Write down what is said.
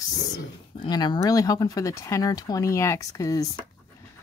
And I'm really hoping for the 10 or 20x because